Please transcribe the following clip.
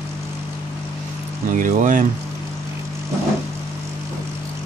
Нагреваем.